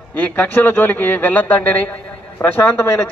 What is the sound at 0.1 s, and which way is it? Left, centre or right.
A man's voice, left.